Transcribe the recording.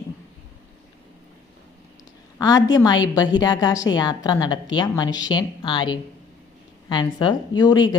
ആദ്യമായി ബഹിരാകാശ യാത്ര നടത്തിയ മനുഷ്യൻ ആര്? Answer Yuri.